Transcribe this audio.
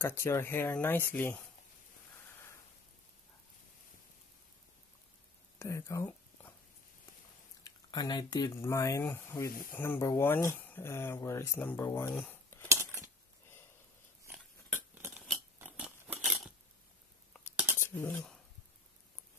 Cut your hair nicely. There you go. And I did mine with number 1. Where is number 1? 2.